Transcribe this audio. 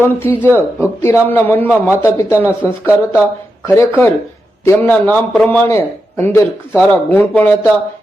જ ભક્તિરામના મનમાં માતા પિતાના સંસ્કાર હતા. ખરેખર તેમના નામ પ્રમાણે અંદર સારા ગુણ પણ હતા.